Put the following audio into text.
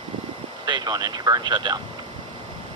Stage 1, entry burn shutdown.